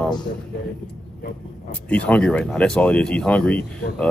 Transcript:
He's hungry right now. That's all it is. He's hungry.